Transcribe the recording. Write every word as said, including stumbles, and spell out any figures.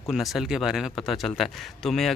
नस्ल के बारे में पता चलता है। तो मैं।